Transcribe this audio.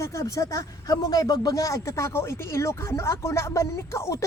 Kakabsat, ah, haanmo nga ibagbaga agtatakaw iti Ilocano, a, kuna man ni kauteng.